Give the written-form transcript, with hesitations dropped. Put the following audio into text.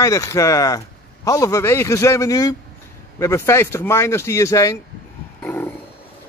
Aardig halverwege zijn we nu. We hebben 50 miners die hier zijn.